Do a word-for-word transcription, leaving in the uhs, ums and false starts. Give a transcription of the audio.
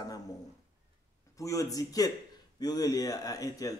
Nan men w. Pou yo di ket, pou yo rele entèl.